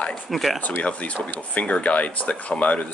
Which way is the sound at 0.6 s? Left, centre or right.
Left.